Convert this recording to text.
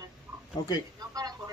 Ok.